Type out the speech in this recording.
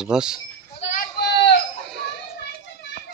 বাস।